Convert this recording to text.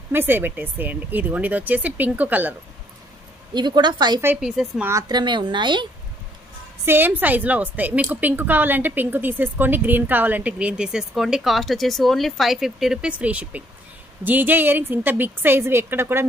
Message పెట్టేసేయండి. ఇదిగోండి, ఇది వచ్చేసి పింక్ కలర్. ఇవి కూడా 5 5 పీసెస్ మాత్రమే ఉన్నాయి. సేమ్ సైజులో వస్తాయి. మీకు పింక్ కావాలంటే పింక్ తీసేసుకోండి, గ్రీన్ కావాలంటే గ్రీన్ తీసేసుకోండి. కాస్ట్ వచ్చేసి only 550 rupees, free shipping. GJ ear rings ఇంత బిగ్ సైజు ఎక్కడ కూడా.